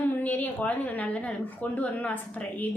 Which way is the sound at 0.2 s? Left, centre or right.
Left.